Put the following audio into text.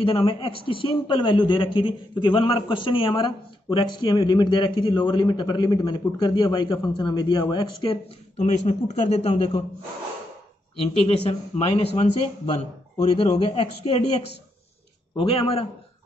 इधर हमें x की सिंपल वैल्यू दे रखी थी, क्योंकि 1 मार्क क्वेश्चन ही है हमारा, और x की हमें लिमिट दे रखी थी, lower limit upper limit मैंने पुट कर दिया। y का फंक्शन हमें दिया हुआ x square, तो मैं इसमें पुट कर देता हूँ। देखो इंटीग्रेशन -1 से 1 और इधर हो गया x square dx हो गया हमारा।